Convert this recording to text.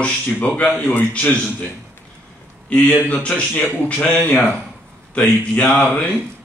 Miłości Boga i Ojczyzny i jednocześnie uczenia tej wiary.